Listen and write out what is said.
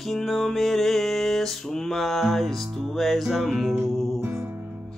Que não mereço mais, tu és amor.